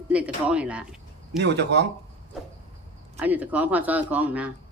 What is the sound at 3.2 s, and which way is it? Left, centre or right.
Speech, centre.